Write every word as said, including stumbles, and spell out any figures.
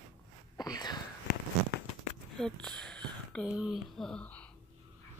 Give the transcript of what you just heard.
It's scary though.